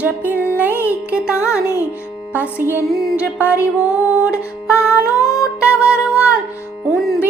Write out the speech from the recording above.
பிள்ளைக்கு தானே பசி என்று பரிவோடு பாலூட்ட வருவாள். உன்.